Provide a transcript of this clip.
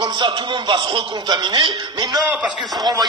Comme ça, tout le monde va se recontaminer. Mais non, parce qu'il faut renvoyer.